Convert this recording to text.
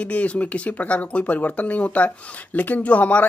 लिए इसमें किसी प्रकार का कोई परिवर्तन नहीं होता है। लेकिन जो हमारा